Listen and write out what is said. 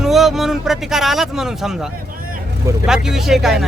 व म्हणून प्रतिकार आलाच म्हणून समजा. बाकी विषय काय नाही.